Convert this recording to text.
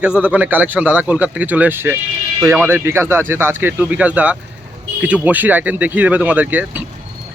বিকাশ দা দোকানে কালেকশন, দাদা কলকাতা থেকে চলে এসছে। তো এই আমাদের বিকাশ দা আছে। তো আজকে একটু বিকাশ দা কিছু বসির আইটেম দেখিয়ে দেবে তোমাদেরকে।